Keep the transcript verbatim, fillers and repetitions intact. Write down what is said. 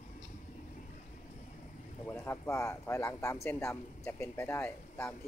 ดูนะครับว่าถอยหลังตามเส้นดำจะเป็นไปได้ตามที่